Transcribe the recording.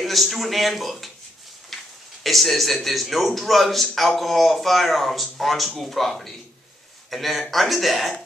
In the student handbook, it says that there's no drugs, alcohol, or firearms on school property. And then under that,